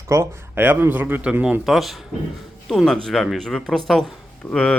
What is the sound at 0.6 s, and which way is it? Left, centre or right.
Speech, right.